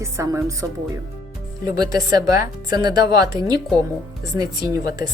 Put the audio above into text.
Самим собою. Любити себе – це не давати нікому знецінювати.